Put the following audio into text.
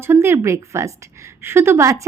পছন্দের ব্রেকফাস্ট। শুধু বাচ্চা।